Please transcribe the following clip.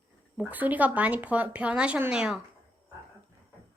목소리가 많이 변하셨네요.